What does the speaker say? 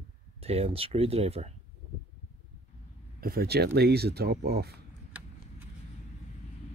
10 screwdriver. If I gently ease the top off,